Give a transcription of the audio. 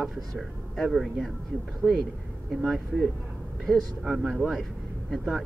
Officer ever again who played in my food, pissed on my life, and thought